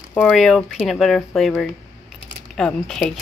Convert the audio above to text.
Oreo peanut butter flavored cake.